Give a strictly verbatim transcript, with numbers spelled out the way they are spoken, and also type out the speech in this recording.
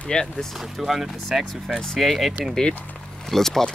Yeah, this is a two hundred S X with a C A eighteen bead. Let's pop.